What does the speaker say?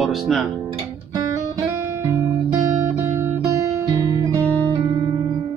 Chorus na.